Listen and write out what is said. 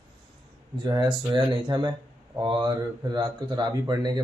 जो है सोया नहीं था मैं, और फिर रात को तरावी पढ़ने के।